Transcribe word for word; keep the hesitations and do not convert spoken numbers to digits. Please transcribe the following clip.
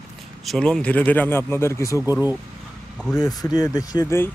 চলুন ধীরে ধীরে আমি আপনাদের কিছু গরু ঘুরিয়ে ফিরিয়ে দেখিয়ে দেই।